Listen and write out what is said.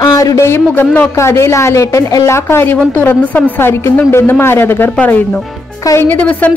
ആരുടെയും മുഖം നോക്കാതെ ലാലേട്ടൻ എല്ലാ കാര്യവും തുറന്നു സംസാരിക്കുന്നുണ്ടെന്നും ആരാധകർ പറയുന്നു. കഴിഞ്ഞ ദിവസം